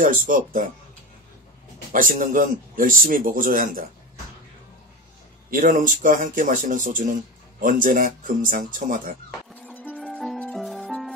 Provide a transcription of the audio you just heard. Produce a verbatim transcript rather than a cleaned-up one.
할 수가 없다. 맛있는 건 열심히 먹어줘야 한다. 이런 음식과 함께 마시는 소주는 언제나 금상첨화다.